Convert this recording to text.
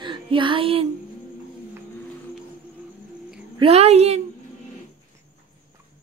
Ryan. Ryan.